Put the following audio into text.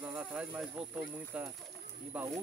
Anos atrás, mas voltou muita embaúba.